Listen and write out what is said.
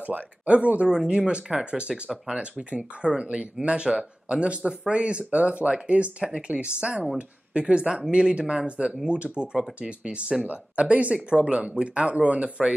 Earth-like. Overall, there are numerous characteristics of planets we can currently measure, and thus the phrase Earthlike is technically sound because that merely demands that multiple properties be similar. A basic problem with outlawing the phrase